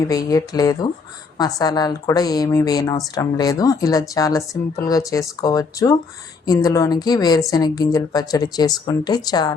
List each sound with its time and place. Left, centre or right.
0.0 s speech: centre